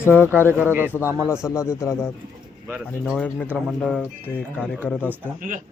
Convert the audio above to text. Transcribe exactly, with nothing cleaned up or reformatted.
सहकार्य करत असतात, आम्हाला सल्ला देत राहतात आणि नवयुवक मित्र मंडळ ते कार्य करत असतं.